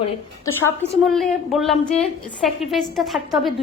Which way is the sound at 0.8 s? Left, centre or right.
Centre.